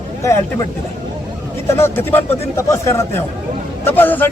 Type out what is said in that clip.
काही अल्टिमेट दिला की त्यांना गतिमान पद्धतीने तपास करण्यात यावा. तपासासाठी.